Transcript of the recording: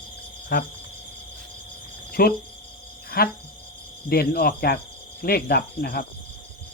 ครับ ชุด คัด เด่นออกจากเลขดับนะครับ